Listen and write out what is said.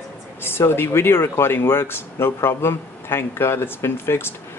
So the video recording works, no problem. Thank God it's been fixed.